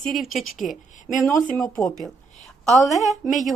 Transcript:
Сірі чачки. Ми вносимо попіл. Але ми його